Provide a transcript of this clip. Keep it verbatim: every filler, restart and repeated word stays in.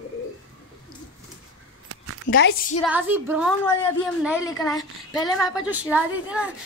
Guys Shirazi brown वाले अभी हम नए लेकर आए। पहले हमारे पास जो शिराजी थे ना।